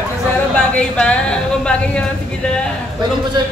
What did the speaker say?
Pero bagay ba? Kung bagay yun, sige na. Pwede mo, sir.